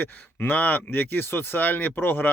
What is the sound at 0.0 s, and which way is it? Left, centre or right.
Speech, left.